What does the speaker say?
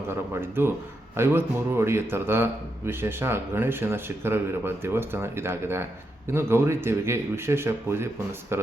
ಮಾಡಿದ್ದು, 53 ಅಡಿ ಎತ್ತರದ ವಿಶೇಷ ಗಣೇಶನ ಶಿಖರವಿರುವ ದೇವಸ್ಥಾನ ಇದಾಗಿದೆ. ಇನ್ನು ಗೌರಿ ದೇವಿಗೆ ವಿಶೇಷ ಪೂಜೆ ಪುನಸ್ಕಾರ.